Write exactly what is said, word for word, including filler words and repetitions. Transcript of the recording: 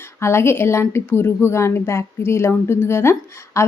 అలాగే ఎలాంటి పురుగు కానీ బ్యాక్టీరియా ఇలా ఉంటుంది కదా, అవి.